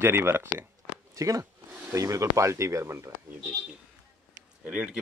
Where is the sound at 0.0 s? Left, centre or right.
Right.